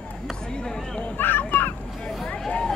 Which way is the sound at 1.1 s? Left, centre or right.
Left.